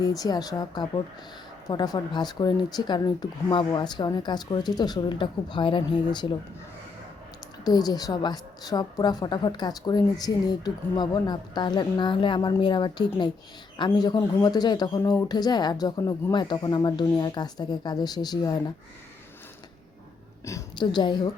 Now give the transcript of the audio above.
দিয়েছি আর সব কাপড় ফটাফট ভাঁজ করে নিচ্ছি, কারণ একটু ঘুমাবো। আজকে অনেক কাজ করেছি তো শরীরটা খুব হয়রান হয়ে গেছিলো। তো এই যে সব পুরো ফটাফট কাজ করে নিচ্ছি, নিয়ে একটু ঘুমাবো, না তাহলে না হলে আমার মেয়ের আবার ঠিক নাই। আমি যখন ঘুমাতে যাই তখন ও উঠে যায়, আর যখন ও ঘুমায় তখন আমার দুনিয়ার কাজ থাকে, কাজের শেষই হয় না। তো যাই হোক।